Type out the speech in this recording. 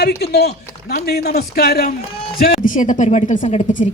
നന്ദി, നമസ്കാരം. പ്രതിഷേധ പരിപാടികൾ സംഘടിപ്പിച്ചിരിക്കുന്നത്.